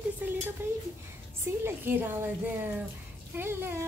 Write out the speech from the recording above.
It's a little baby. See, look at all of them. Hello.